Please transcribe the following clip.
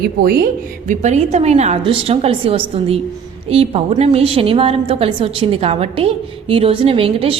పోయి విపరీతమైన అదృష్టం కలిసి వస్తుంది. ఈ పౌర్ణమి శనివారంతో కలిసి వచ్చింది కాబట్టి ఈ రోజున వెంకటేశ్వర